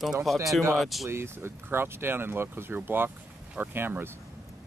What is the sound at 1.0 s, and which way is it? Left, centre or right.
Speech, right.